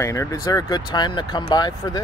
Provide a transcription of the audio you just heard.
Brainerd. Is there a good time to come by for this?